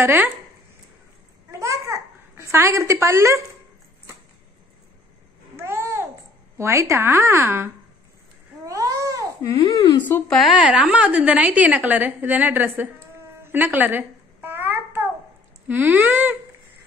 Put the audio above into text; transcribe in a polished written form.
Colour? சாய்கிருத்தி பல்லு ஒயிட்டா? Super. அம்மா, அது இந்த நைட்டி என்ன கலரு? இது என்ன Dress? என்ன கலரு?